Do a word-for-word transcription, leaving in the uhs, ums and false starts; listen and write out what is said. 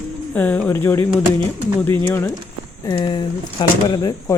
ഒരു ജോഡി മുതുനി മുതിനിയുമാണ്. സ്ഥലം വരുന്നത്.